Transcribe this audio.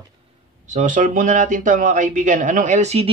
So, solve muna natin to mga kaibigan. Anong LCD